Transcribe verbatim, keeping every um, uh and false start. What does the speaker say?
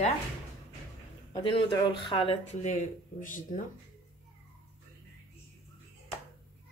غادي نوضعوا الخليط اللي وجدنا.